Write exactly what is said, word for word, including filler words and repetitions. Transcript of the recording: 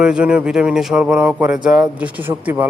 প্রয়োজনীয় vitamin A সরবরাহ করে, যা দৃষ্টিশক্তি ভালো।